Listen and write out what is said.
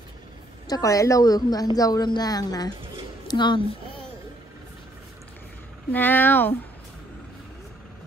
Chắc có lẽ lâu rồi không được ăn dâu đâm ra là ngon. Nào.